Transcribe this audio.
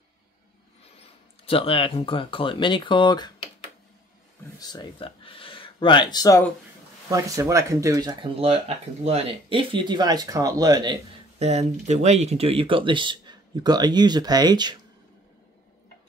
So there, I can call it MiniKorg. Save that. Right, so like I said, what I can do is I can learn it. If your device can't learn it, then the way you can do it, you've got a user page.